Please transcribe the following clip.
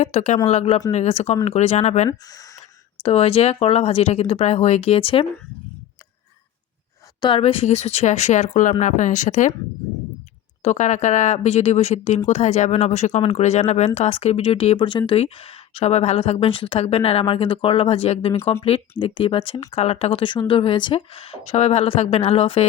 তো কেমন লাগলো আপনাদের কাছে কমেন্ট করে জানাবেন। তো ওই যে করলা ভাজিটা কিন্তু প্রায় হয়ে গিয়েছে। তো আর বেশি কিছু শেয়ার করলাম না আপনাদের সাথে। তো কারা কারা বিজয় দিবসের দিন কোথায় যাবেন অবশ্যই কমেন্ট করে জানাবেন। তো আজকের ভিডিওটি এ পর্যন্তই। সবাই ভালো থাকবেন, সুস্থ থাকবেন। আর আমার কিন্তু করলা ভাজি একদমই কমপ্লিট, দেখতেই পাচ্ছেন কালারটা কত সুন্দর হয়েছে। সবাই ভালো থাকবেন, আল্লাহ হাফেজ।